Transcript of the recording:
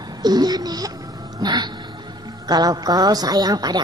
Iya, Nek. Nah, kalau kau sayang pada